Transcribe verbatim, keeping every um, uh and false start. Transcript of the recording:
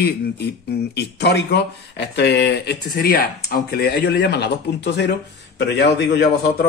Históricos. Este, este sería, aunque le, ellos le llaman la dos punto cero, pero ya os digo yo a vosotros.